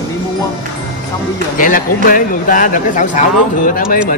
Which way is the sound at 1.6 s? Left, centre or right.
Left.